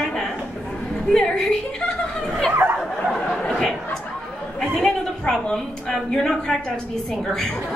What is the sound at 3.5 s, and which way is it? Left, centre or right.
Chatter, centre.